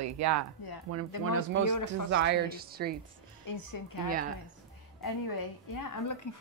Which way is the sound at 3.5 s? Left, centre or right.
Left.